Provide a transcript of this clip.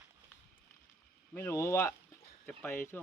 ไม่รู้ว่าจะไปช่วง